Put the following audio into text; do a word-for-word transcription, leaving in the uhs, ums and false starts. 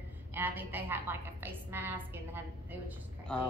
And I think they had like a face mask and had, it was just crazy.